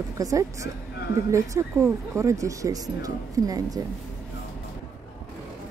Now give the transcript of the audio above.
Показать библиотеку в городе Хельсинки, Финляндия.